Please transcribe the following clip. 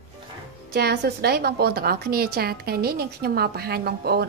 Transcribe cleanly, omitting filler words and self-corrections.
ចាសួស្តីបងប្អូនទាំងអស់គ្នាចាថ្ងៃនេះនាងខ្ញុំមកបង្ហាញបងប្អូន។